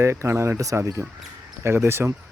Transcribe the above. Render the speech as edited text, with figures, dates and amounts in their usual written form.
കാണാനായിട്ട് സാധിക്കും. ഏകദേശം.